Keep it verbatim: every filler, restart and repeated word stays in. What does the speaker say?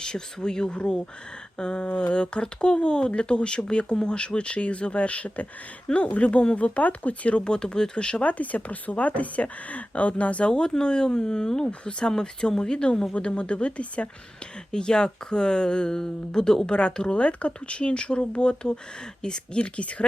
Ще в свою гру е, карткову, для того, щоб якомога швидше їх завершити. Ну, в будь-якому випадку ці роботи будуть вишиватися, просуватися одна за одною. Ну, саме в цьому відео ми будемо дивитися, як буде обирати рулетка ту чи іншу роботу, і кількість.